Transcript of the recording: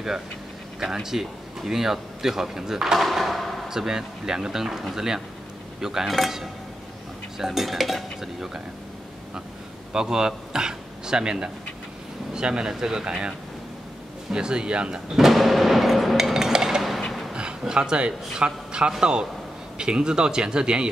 这个感应器一定要对好瓶子，这边两个灯同时亮，有感应就行啊。现在没感应，这里有感应啊，包括下面的这个感应也是一样的。它到瓶子到检测点以。